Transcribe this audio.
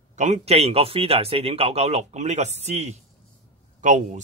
咁既然個 theta 係4.996，咁呢個 C 個弧。